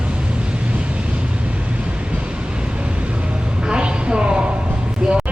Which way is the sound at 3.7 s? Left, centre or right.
Centre.